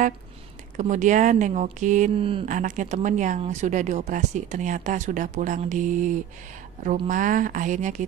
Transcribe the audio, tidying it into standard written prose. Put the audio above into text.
Kemudian nengokin anaknya temen yang sudah dioperasi, ternyata sudah pulang di rumah. Akhirnya.